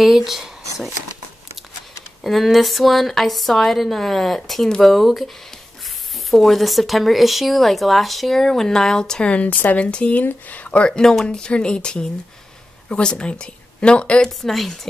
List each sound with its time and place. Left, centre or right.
0.0 s speech: centre
2.2 s speech: centre
6.3 s a woman's voice: centre